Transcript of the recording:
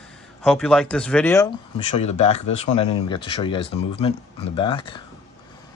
Hope you liked this video. Let me show you the back of this one. I didn't even get to show you guys the movement on the back.